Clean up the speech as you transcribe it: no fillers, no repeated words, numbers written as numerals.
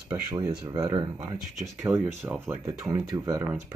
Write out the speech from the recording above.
Especially as a veteran, why don't you just kill yourself like the 22 veterans?